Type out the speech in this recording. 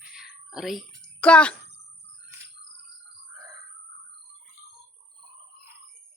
Aray ka!